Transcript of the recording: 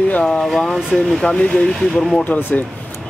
वहाँ से निकाली गई थी बरमोटल से।